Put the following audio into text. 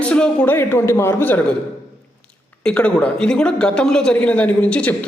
లో కూడా ఎటువంటి మార్పు జరగదు. ఇక్కడ కూడా ఇది కూడా గతంలో జరిగిన దాని గురించి చెప్తుంది.